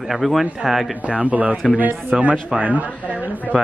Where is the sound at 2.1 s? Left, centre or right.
Centre.